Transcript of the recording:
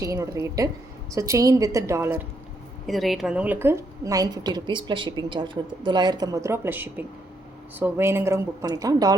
செயினோட rate. So chain with dollar, இது rate வந்து உங்களுக்கு ₹950 plus shipping charge வருது. 950 ரூபா plus shipping. So வேணுங்கிறவங்க புக் பண்ணிக்கலாம். டாலர்.